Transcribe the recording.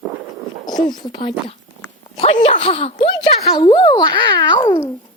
Kung Fu Panda. Panda, huya, wow.